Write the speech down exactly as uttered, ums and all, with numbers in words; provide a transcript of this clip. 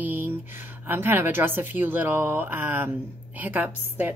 Um, kind of address a few little um, hiccups that